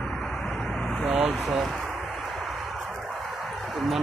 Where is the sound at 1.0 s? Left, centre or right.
Centre.